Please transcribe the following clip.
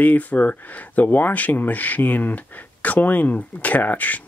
For the washing machine coin catch.